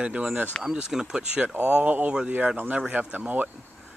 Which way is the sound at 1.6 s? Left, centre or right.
Right.